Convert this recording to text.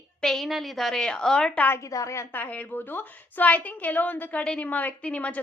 Pain ಅಲ್ಲಿ ಇದ್ದಾರೆ, hurt ಆಗಿದ್ದಾರೆ ಅಂತ ಹೇಳ್ಬೋದು. So I think ಎಲ್ಲೋ ಒಂದು ಕಡೆ ನಿಮ್ಮ ವ್ಯಕ್ತಿ ನಿಮ್ಮ ಜೊತೆ.